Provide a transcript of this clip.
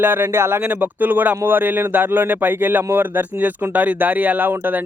వెళ్ళారండి. అలాగనే భక్తులు కూడా అమ్మవారు వెళ్ళిన దారిలోనే పైకి వెళ్ళి అమ్మవారి దర్శనం చేసుకుంటారు. ఈ దారి ఎలా ఉంటదంటే.